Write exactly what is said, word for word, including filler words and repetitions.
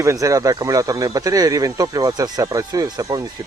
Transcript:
Рівень заряду акумуляторної батареї, рівень топлива, це все працює, все повністю.